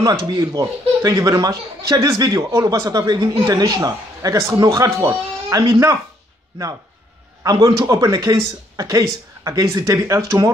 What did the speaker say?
Want to be involved. Thank you very much. Share this video all over South Africa, even international. Ek is nou gatvol. I'm enough now. I'm going to open a case against the Debbie L tomorrow.